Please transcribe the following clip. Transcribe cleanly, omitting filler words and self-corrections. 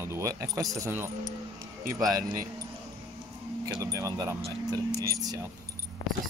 Due, e questi sono i perni che dobbiamo andare a mettere. Iniziamo. Si